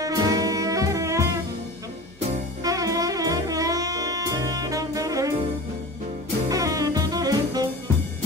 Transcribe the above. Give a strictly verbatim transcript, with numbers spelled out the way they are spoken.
(no speech)